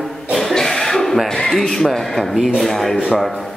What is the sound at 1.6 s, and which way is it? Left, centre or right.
A man's voice, centre.